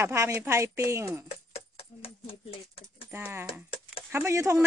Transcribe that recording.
พาแม่ไพปิ้ง จ้า เขามาอยู่ทุ่ง